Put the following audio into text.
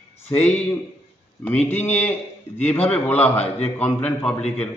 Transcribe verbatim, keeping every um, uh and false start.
সেই মিটিংয়ে যেভাবে বলা হয় যে কমপ্লেন পাবলিকের।